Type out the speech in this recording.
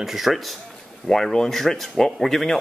Interest rates. Why real interest rates? Well, we're giving out